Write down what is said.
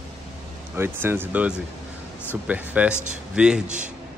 812 Superfast verde.